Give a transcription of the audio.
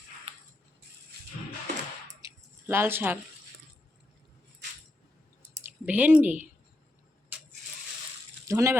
লাল শাক, ভেন্ডি, ধনে।